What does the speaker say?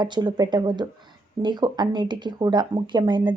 ఖర్చులు పెట్టవద్దు. నీకు అన్నిటికీ కూడా ముఖ్యమైనది.